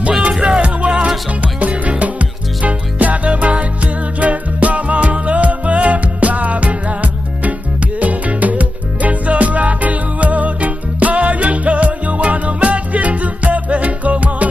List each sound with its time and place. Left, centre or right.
0.2 s music: right